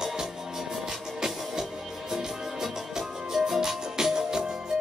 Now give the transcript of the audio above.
(no speech)